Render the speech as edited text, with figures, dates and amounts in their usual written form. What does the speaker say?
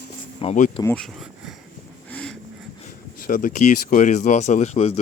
Мабуть, тому що ще до Київського Різдва залишилось.